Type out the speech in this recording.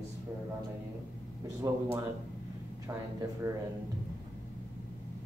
For our menu, which is what we want to try and differ and.